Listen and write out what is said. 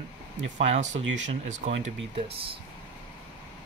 Your final solution is going to be this.